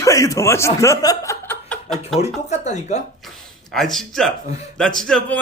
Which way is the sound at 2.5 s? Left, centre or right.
Left.